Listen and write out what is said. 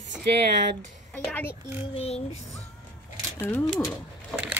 Stand. I got the earrings. Ooh.